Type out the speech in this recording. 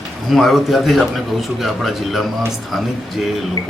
હું આવ્યો ત્યારથી જ આપને કહું છું કે આપણા જિલ્લામાં સ્થાનિક જે લોકો